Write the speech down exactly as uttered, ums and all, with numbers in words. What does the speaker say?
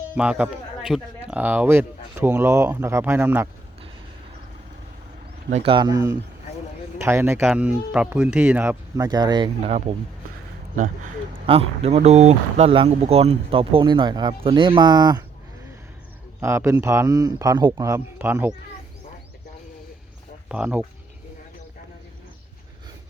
มากับชุดอ่าเวททวงล้อนะครับ ให้น้ำหนัก ในการ ไถในการปรับพื้นที่นะครับ น่าจะแรงนะครับผม นะเอาเดี๋ยวมาดูด้านหลังอุปกรณ์ต่อพ่วงนี้หน่อยนะครับ ตัวนี้มา อ่าเป็นผานผานหกนะครับผานหก ผานหก